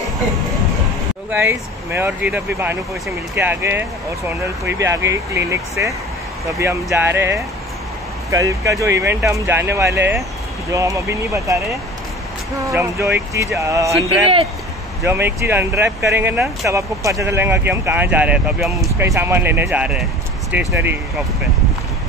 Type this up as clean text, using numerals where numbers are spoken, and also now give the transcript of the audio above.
तो गाइज मैं और जीत अभी भानु फोई से मिलके आ गए हैं और सोनल फोई भी आ गई क्लिनिक से। तो अभी हम जा रहे हैं, कल का जो इवेंट हम जाने वाले हैं, जो हम अभी नहीं बता रहे। जो हम जो एक चीज़ अनरैप करेंगे ना तब आपको पता चलेगा कि हम कहाँ जा रहे हैं। तो अभी हम उसका ही सामान लेने जा रहे हैं स्टेशनरी शॉप पे।